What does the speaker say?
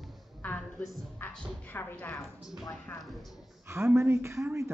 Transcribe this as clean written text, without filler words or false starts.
and was actually carried out by hand. How many carried